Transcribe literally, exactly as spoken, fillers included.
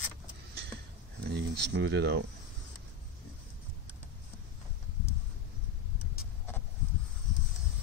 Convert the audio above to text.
And then you can smooth it out.